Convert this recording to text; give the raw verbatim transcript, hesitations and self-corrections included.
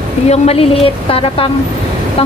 Yung maliliit para pang